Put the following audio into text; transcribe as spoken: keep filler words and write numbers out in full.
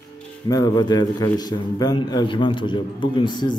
Merhaba değerli kardeşlerim, ben Ercüment Hoca. Bugün siz